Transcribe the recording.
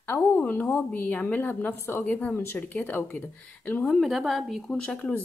أو ان هو بيعملها بنفسه أو جايبها من شركات أو كده. المهم ده بقى بيكون شكله.